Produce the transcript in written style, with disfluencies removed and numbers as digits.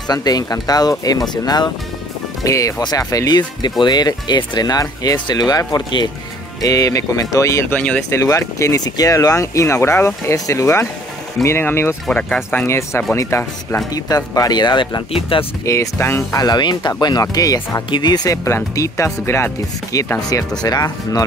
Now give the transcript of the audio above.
Bastante encantado, emocionado, o sea, feliz de poder estrenar este lugar, porque me comentó ahí el dueño de este lugar que ni siquiera lo han inaugurado este lugar. Miren amigos, por acá están estas bonitas plantitas, variedad de plantitas, están a la venta. Bueno, aquellas, aquí dice plantitas gratis. ¿Qué tan cierto será? No.